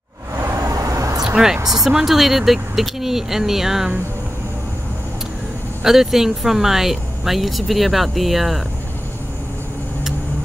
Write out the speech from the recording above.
All right, so someone deleted the Kinney and the other thing from my YouTube video about the